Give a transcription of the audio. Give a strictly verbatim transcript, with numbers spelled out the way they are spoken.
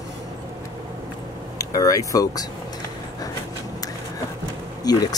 All right, folks. You'd